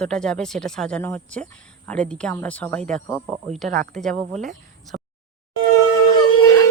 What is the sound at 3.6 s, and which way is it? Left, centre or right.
Speech, right.